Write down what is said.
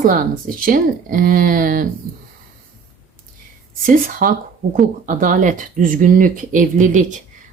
Bazılarınız için siz hak, hukuk, adalet, düzgünlük, evlilik,